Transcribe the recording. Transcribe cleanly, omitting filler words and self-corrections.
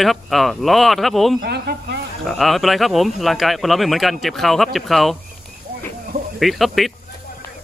ครับรอดครับผม ไม่เป็นไรครับผมร่างกายคนเราไม่เหมือนกันเจ็บเข่าครับเจ็บเข่า ติดครับติด